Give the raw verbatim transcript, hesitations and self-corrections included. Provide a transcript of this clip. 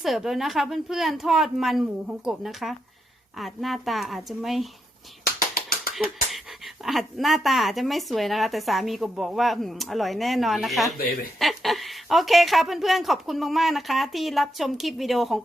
เสิร์ฟแล้วนะคะเพื่อนๆทอดมันหมูของกบนะคะ อาจหน้าตาอาจจะไม่ อาจหน้าตาอาจจะไม่สวยนะคะ แต่สามีก็บอกว่าอืมอร่อยแน่นอนนะคะ Yeah, baby. โอเคค่ะเพื่อนๆ ขอบคุณมากๆนะคะ ที่รับชมคลิปวิดีโอของ